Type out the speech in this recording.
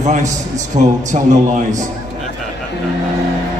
Advice, it's called Tell No Lies.